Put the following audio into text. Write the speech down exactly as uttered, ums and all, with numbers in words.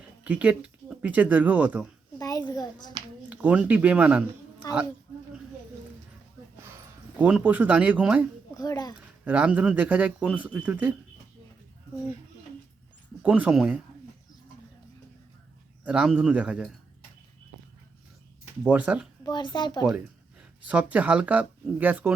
Cricket পিচের দৈর্ঘ্য কত? বাইশ গজ। কোনটি বেমানান? আলু। কোন পশু দাঁড়িয়ে ঘুমায়? ঘোড়া। রামধনু দেখা যায় কোন ঋতুতে? হুম, কোন সময়ে রামধনু দেখা যায়? বর্ষার বর্ষার পরে। পরে। সবচেয়ে হালকা গ্যাস কোন?